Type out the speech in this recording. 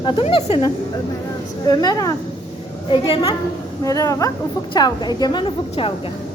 Adın ne senin? Ömer Asaf. Ömer Asaf. Egemen. Merhaba bak, Ufuk Çavga. Egemen Ufuk Çavga.